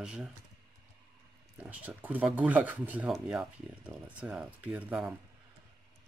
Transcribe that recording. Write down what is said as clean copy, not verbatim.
Leży. Jeszcze, kurwa, gulag odlewam. Ja pierdolę, co ja odpierdalam.